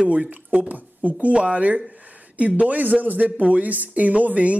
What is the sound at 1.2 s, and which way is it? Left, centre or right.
Speech, right.